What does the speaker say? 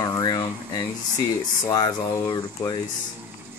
Rim, and you see it slides all over the place.